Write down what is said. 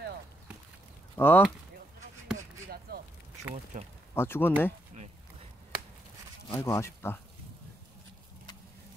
어? 죽었죠. 아, 죽었네? 네. 아이고, 아쉽다.